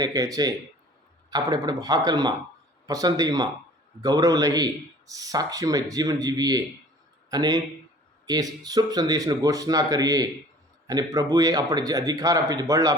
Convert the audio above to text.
કહે છે, આપણે પણ હાકલમાં, પસંદગીમાં ગૌરવ લઈ સાક્ષીમય જીવન જીવીએ અને એ શુભ સંદેશની ઘોષણા કરીએ અને પ્રભુએ આપણે જે અધિકાર આપી છે, બળ.